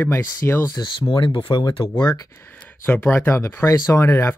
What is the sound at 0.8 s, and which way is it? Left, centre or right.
Speech, left.